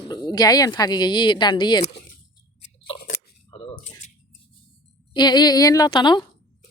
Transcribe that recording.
গিয়া ইয়ান ফাগি গেইয়ে, ডান্ডি ইয়ান। ইয়ান লতা ন?